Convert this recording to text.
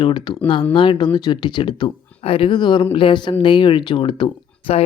കൊടുത്തു. നന്നായിട്ടൊന്ന് ചുറ്റിച്ചെടുത്തു. അരുകുതോറും ലേശം നെയ്യ് ഒഴിച്ചു കൊടുത്തു.